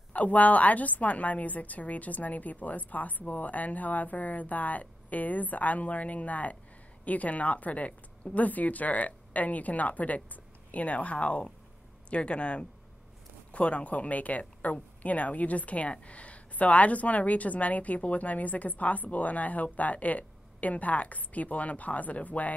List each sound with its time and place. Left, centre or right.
0.1 s a woman's voice: left